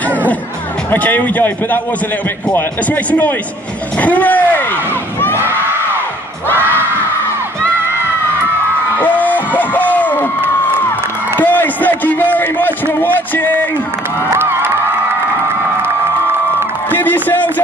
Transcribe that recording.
Okay, here we go, but that was a little bit quiet. Let's make some noise. 3! Oh! Guys, thank you very much for watching. Give yourselves